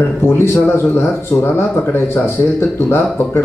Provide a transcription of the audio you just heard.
पोलिसाला सुद्धा चोराला पकडायचा असेल तर तुला पकड.